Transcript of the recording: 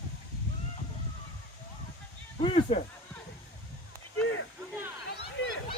Выше!